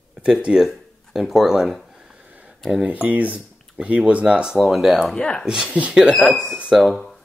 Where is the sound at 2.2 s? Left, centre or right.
Right.